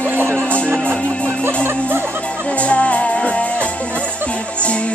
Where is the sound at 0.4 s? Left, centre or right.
Left.